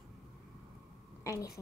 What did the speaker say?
Anything.